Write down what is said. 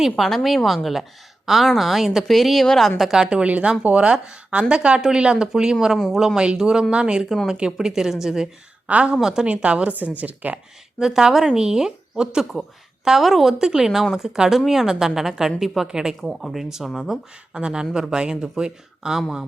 நீ பணமே வாங்கலை. ஆனால் இந்த பெரியவர் அந்த காட்டு வழியில் தான் போகிறார். அந்த காட்டு வழியில் அந்த புளிய மரம் இவ்வளோ மைல் தூரம் தான் இருக்குன்னு உனக்கு எப்படி தெரிஞ்சுது? ஆக மொத்தம் நீ தவறு செஞ்சுருக்க. இந்த தவறை நீயே ஒத்துக்கோ. தவறு ஒத்துக்கலைன்னா உனக்கு கடுமையான தண்டனை கண்டிப்பாக கிடைக்கும் அப்படின்னு சொன்னதும் அந்த நண்பர் பயந்து போய், ஆமாம்.